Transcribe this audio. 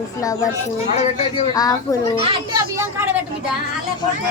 Flowers, ఆకులు.